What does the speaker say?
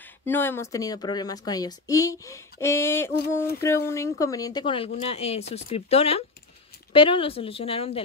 No hemos tenido problemas con ellos. Y hubo creo, un inconveniente con alguna suscriptora, pero lo solucionaron de